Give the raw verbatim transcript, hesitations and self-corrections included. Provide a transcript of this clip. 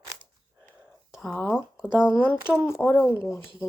자, 그 다음은 좀 어려운 공식인데.